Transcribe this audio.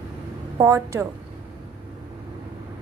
Potter.